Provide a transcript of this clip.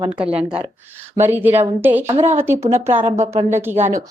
పవన్ కళ్యాణ్ గారు. మరి ఇదిలా ఉంటే అమరావతి పునఃప్రారంభ పనులకి గాను